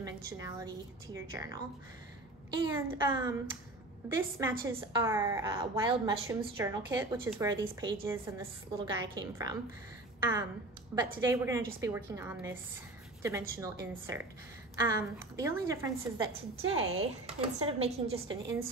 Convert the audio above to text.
Dimensionality to your journal. And this matches our Wild Mushrooms journal kit, which is where these pages and this little guy came from. But today we're gonna just be working on this dimensional insert. The only difference is that today, instead of making just an insert,